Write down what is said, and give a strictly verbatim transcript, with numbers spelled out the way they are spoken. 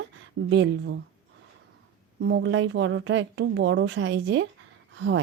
বেলবো। মোগলাই পরোটা একটু বড় সাইজের হয়।